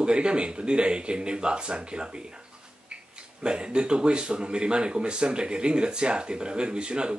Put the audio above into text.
Caricamento, direi che ne è valsa anche la pena. Bene, detto questo, non mi rimane come sempre che ringraziarti per aver visionato.